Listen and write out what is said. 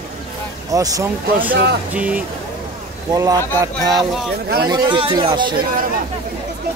অসংখ্য সবজি, কলা, কাঁঠাল অনেক কিছুই আসে।